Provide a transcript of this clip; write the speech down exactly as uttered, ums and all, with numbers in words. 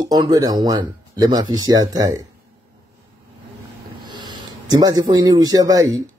Hundred and one lẹ máa fi ṣe ata ẹ̀. Tí n bá ti fún yín nírú iṣẹ́ báyìí.